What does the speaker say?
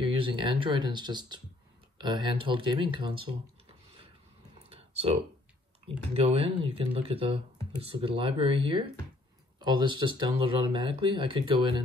You're using Android and it's just a handheld gaming console. So you can go in, you can look at the, let's look at the library here. All this just downloaded automatically. I could go in and